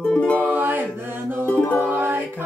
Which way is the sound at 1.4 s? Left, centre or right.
Left.